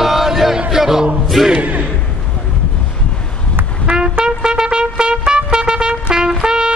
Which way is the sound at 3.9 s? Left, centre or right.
Right.